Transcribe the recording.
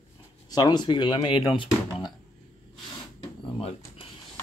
Surround speaker எல்லாமே 8 rounds போட்டிருப்பாங்க. அந்த மாதிரி.